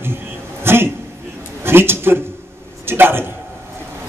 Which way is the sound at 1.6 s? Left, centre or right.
Right.